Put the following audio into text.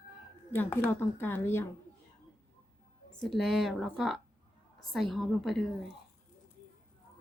อย่างที่เราต้องการหรือยัง เสร็จแล้วเราก็ใส่หอมลงไปเลย